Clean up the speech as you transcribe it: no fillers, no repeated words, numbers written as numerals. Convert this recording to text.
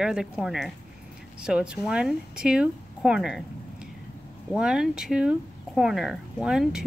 Other corner. So it's 1, 2, corner. 1, 2, corner. 1, 2.